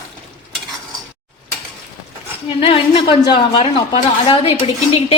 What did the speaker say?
இன்னும் கொஞ்சம் வரணும் பதம். அதாவது இப்படி கிண்டிக்கிட்டே.